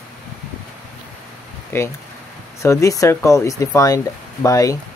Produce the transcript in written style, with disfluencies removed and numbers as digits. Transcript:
Okay, so this circle is defined by